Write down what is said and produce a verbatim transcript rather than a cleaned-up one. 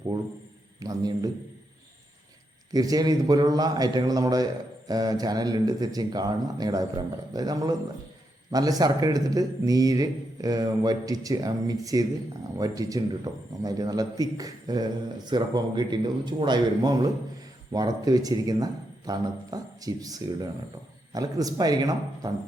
എപ്പോഴും നന്ദിയുണ്ട്. തീർച്ചയായും ഇതുപോലുള്ള ഐറ്റങ്ങൾ നമ്മുടെ ചാനലിലുണ്ട്. തീർച്ചയായും കാണുക, നിങ്ങളുടെ അഭിപ്രായം പറയാം. അതായത് നമ്മൾ നല്ല ശർക്കര എടുത്തിട്ട് നീര് വറ്റിച്ച് മിക്സ് ചെയ്ത് വറ്റിച്ചിട്ടുണ്ട് കേട്ടോ. നന്നായിട്ട് നല്ല തിക്ക് സിറപ്പ് നമുക്ക് കിട്ടിയിട്ടുണ്ട്. ഒന്ന് ചൂടായി വരുമ്പോൾ നമ്മൾ വറുത്ത് വെച്ചിരിക്കുന്ന തണുത്ത ചിപ്സ് ഇടുകയാണ് കേട്ടോ. നല്ല ക്രിസ്പായിരിക്കണം, തണു.